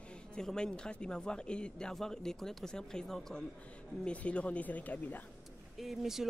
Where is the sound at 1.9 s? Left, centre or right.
Centre.